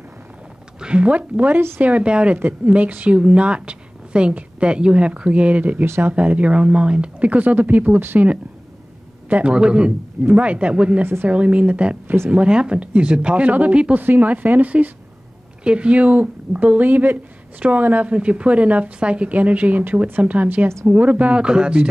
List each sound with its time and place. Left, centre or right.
0.7 s a woman's voice: right
9.4 s a woman's voice: right
11.0 s a woman's voice: right
11.2 s a woman's voice: right
13.9 s speech: right
15.6 s a woman's voice: right
20.6 s a woman's voice: right
20.9 s a woman's voice: right